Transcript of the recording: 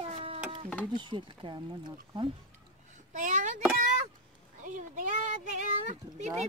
نزيدو شوية الكمون هكا. طيارة طيارة، شوف طيارة طيارة.